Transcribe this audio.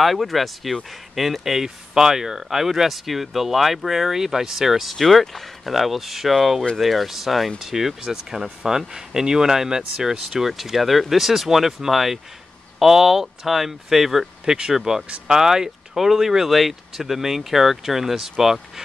I would rescue in a fire. I would rescue The Library by Sarah Stewart, and I will show where they are signed to because that's kind of fun. And you and I met Sarah Stewart together. This is one of my all-time favorite picture books. I totally relate to the main character in this book.